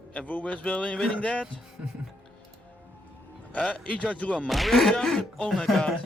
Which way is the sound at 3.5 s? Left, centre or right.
Left.